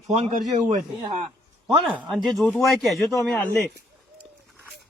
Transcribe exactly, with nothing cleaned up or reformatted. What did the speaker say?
Phone કરજો એવું હોય તો. એ હા. હો ને, અને જે જોતું હોય કહેજો તો અમે હાલ લે.